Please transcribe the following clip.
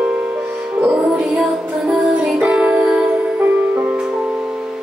우리였던 우리가.